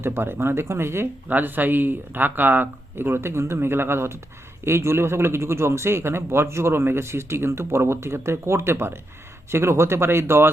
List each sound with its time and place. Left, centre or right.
0.0 s a man's voice: right
1.3 s a man's voice: right